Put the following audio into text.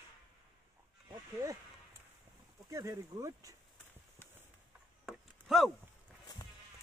Okay. Okay, very good. Ho!